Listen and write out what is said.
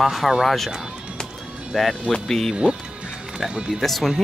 Maharaja. That would be, whoop, that would be this one here.